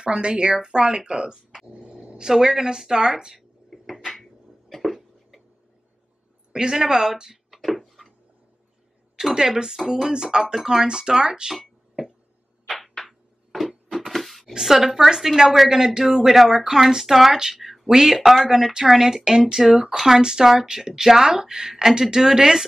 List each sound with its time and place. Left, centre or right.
0.0 s speech: right
1.8 s a sound: right
2.3 s speech: centre
3.7 s a sound: centre
6.5 s speech: centre
7.5 s a sound: centre
9.3 s speech: right
10.1 s speech: right
11.6 s a sound: centre
14.6 s a woman's voice: centre
19.6 s speech: centre
20.2 s speech: right